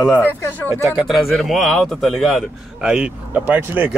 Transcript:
Olha lá, aí tá com a traseira mó alta, tá ligado? Aí a parte legal.